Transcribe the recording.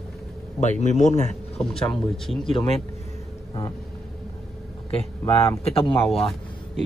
71.019 km. Đó. Ok, và cái tông màu.